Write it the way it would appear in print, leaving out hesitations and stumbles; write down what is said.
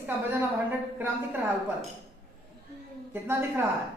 इसका वजन अब 100 ग्राम दिख रहा है, ऊपर कितना दिख रहा है?